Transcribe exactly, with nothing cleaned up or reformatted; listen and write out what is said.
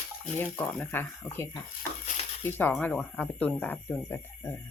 อันนี้ยังกรอบนะคะ โอเคค่ะ ที่สองอะลูกเอาไปตุนไปเอาไปตุนไปเออ